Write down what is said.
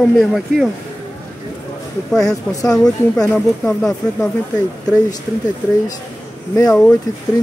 O mesmo aqui, ó. O pai responsável, 81 Pernambuco, 9 na frente, 93, 33, 68 e